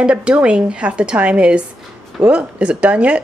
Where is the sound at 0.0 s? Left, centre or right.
Centre.